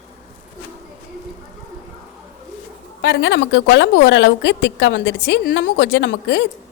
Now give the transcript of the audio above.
பாருங்கள், நமக்கு குழம்பு ஓரளவுக்கு திக்காக வந்துருச்சு. இன்னமும் கொஞ்சம் நமக்கு